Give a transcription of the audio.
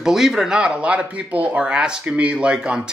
Believe it or not, a lot of people are asking me, like on